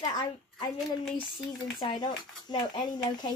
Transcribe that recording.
That I'm in a new season, so I don't know any location.